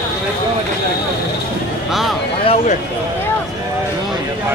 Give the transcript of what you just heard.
हाँ आया हुए।